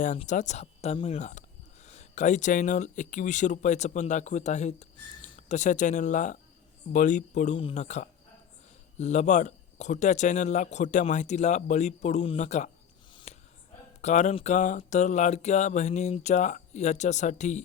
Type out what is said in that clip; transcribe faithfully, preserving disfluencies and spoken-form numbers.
रुपयांचाच हप्ता मिळणार. काही चॅनल एकवीसशे रुपयाचं पण दाखवत आहेत, तशा चॅनलला बळी पडू नका. लबाड खोट्या चॅनलला, खोट्या माहितीला बळी पडू नका. कारण का तर लाडक्या बहिणींच्या याच्यासाठी.